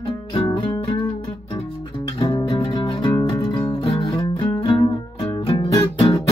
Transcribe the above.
(no speech)